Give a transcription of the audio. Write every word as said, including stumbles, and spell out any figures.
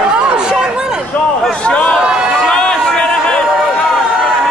Oh, Sean Lennon. Sean! Sean! Sean, straight ahead!